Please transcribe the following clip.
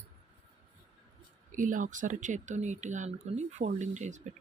ఇలా ఒకసారి చేత్తో నీట్గా అనుకుని ఫోల్డింగ్ చేసి పెట్టు.